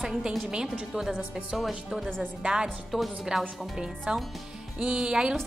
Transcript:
Entendimento de todas as pessoas, de todas as idades, de todos os graus de compreensão. E a ilustração